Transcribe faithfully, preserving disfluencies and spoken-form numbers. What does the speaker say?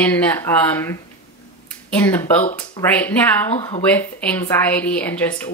In, um, in the boat right now with anxiety and just